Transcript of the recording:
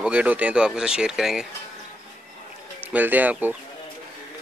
Propagate होते हैं तो आपके साथ शेयर करेंगे। मिलते हैं आपको।